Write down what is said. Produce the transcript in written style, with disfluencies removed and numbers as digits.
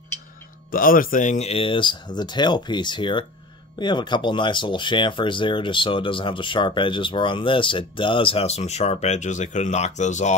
The other thing is the tailpiece here. We have a couple of nice little chamfers there just so it doesn't have the sharp edges, where on this it does have some sharp edges. They could have knocked those off.